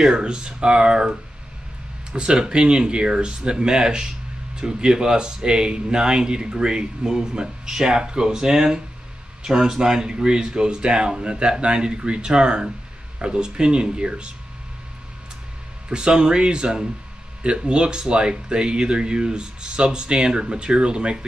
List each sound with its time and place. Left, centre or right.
0.0 s speech: right
2.1 s speech: right
15.9 s speech: right